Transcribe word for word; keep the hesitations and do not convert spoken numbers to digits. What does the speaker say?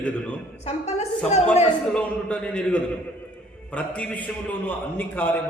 ఎరుగుదును. సంపన్న స్థితిలో సంపన్న స్థితిలో ఉండుట నేను ఎరుగుదును. ప్రతి విషయంలోనూ అన్ని కార్యము.